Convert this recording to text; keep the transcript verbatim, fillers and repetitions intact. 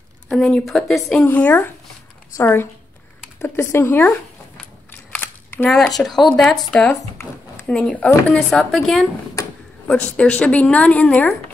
And then you put this in here. Sorry. Put this in here. Now that should hold that stuff. And then you open this up again, which there should be none in there.